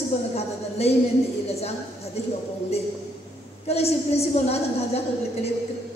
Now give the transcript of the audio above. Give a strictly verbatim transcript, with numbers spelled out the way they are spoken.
Principal ka da layman ni ila jang da hi opong le kala si principal na thang kha ja kale.